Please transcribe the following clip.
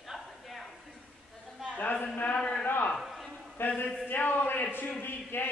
Up or down? Doesn't matter. Doesn't matter at all. Because it's still only a 2-beat game.